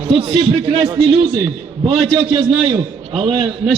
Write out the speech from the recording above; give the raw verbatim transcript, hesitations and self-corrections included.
Тут всі прекрасні люди, багатьох я знаю, але на